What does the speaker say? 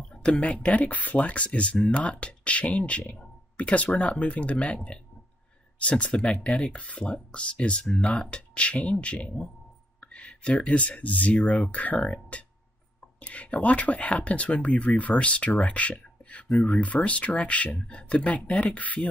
The magnetic flux is not changing because we're not moving the magnet. Since the magnetic flux is not changing, there is zero current. And watch what happens when we reverse direction. When we reverse direction, the magnetic field